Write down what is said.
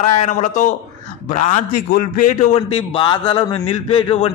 పారాయణములతో భ్రాంతి కొల్పేటువంటి బాధలను నిలిపేటువంటి.